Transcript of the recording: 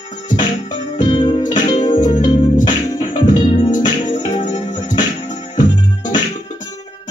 (no speech)